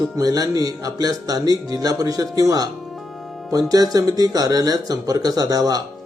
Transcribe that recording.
महिलांनी आपल्या स्थानिक जिल्हा परिषद किंवा पंचायत समिती कार्यालयात संपर्क साधावा.